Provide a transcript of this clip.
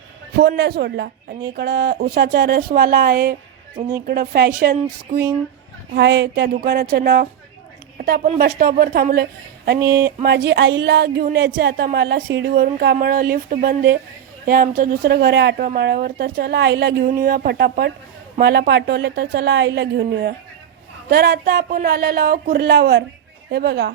Phone नाही सोडला. आणि इकडं उसाचा रसवाला आहे आणि इकडं फॅशन क्वीन आहे त्या दुकानाचं नाव. आता आपण बसस्टॉपवर थांबलो आहे आणि माझी आईला घेऊन यायचं आहे आता मला सीडीवरून, कामाला लिफ्ट बंद आहे. हे आमचं दुसरं घर आहे आठव्या माळ्यावर. तर चला, आईला घेऊन येऊया फटाफट. मला पाठवले, तर चला, आईला घेऊन येऊया. तर आता आपण आलेलो आहोत कुर्लावर. हे बघा.